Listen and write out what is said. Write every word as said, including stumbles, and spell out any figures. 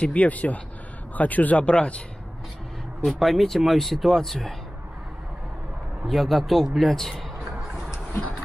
Себе все хочу забрать. Вы поймите мою ситуацию. Я готов, блядь.